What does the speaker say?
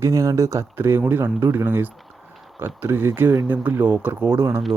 ഇനി അങ്ങോട്ട് കത്രികയും കൂടി കണ്ടുപിടിക്കണം ഗൈസ്. കത്രികയ്ക്ക് വേണ്ടി നമുക്ക് ലോക്കർ കോഡ് വേണം.